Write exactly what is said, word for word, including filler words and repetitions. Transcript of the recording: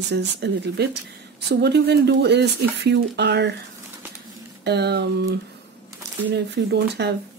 A little bit. So what you can do is, if you are, um, you know, if you don't have